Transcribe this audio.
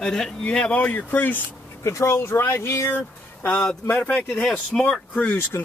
You have all your cruise controls right here. Matter of fact, it has SmartCruise